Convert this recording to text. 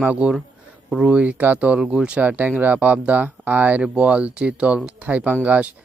মাগুর, রুই, কাতল, গুলশা, ট্যাংরা, পাবদা, আয়ের, বল, চিতল, থাইপাঙ্গাস।